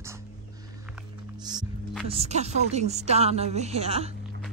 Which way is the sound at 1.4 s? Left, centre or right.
Centre.